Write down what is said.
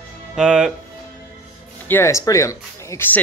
Yeah, it's brilliant. You can see